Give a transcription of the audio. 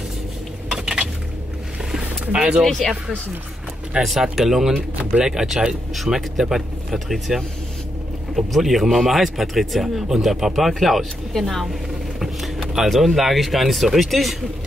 Also, Wirklich erfrischend. Es hat gelungen, Black Acai schmeckt der Patricia. Obwohl ihre Mama heißt Patricia und der Papa Klaus. Genau. Also lag ich gar nicht so richtig.